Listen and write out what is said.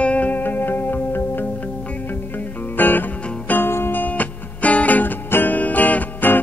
(no speech)